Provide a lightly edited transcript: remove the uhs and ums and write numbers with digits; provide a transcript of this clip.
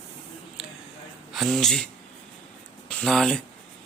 5, 4.